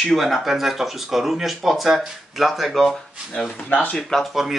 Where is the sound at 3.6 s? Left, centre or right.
Left.